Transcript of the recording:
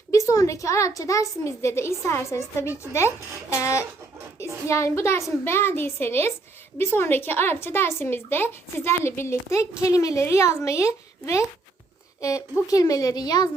Bir sonraki Arapça dersimizde de isterseniz tabii ki de yani bu dersimi beğendiyseniz bir sonraki Arapça dersimizde sizlerle birlikte kelimeleri yazmayı ve bu kelimeleri yazmayı.